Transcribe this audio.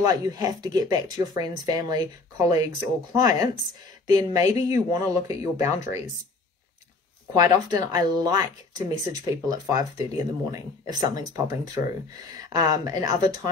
Like you have to get back to your friends, family, colleagues, or clients, then maybe you want to look at your boundaries. Quite often, I like to message people at 5:30 in the morning if something's popping through. And other times,